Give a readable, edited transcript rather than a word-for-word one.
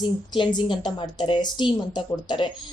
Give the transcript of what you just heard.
Cleansing ಅಂತ ಮಾಡ್ತಾರೆ, steam ಅಂತ ಕೊಡ್ತಾರೆ.